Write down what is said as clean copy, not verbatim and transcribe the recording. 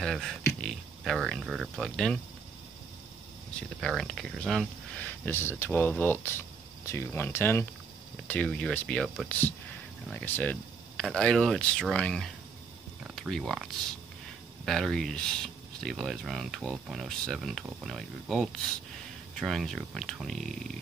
Have the power inverter plugged in. You see the power indicator's on. This is a 12 volt to 110 with two USB outputs. And like I said, at idle it's drawing about 3 watts. Batteries stabilized around 12.07, 12.08 volts, drawing 0.20.